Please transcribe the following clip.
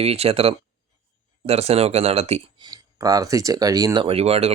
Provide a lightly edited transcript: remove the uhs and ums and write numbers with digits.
ക്ഷേത്രം ദർശനമൊക്കെ നടത്തി പ്രാർത്ഥിച്ച് കഴിയുന്ന വഴിപാടുകൾ.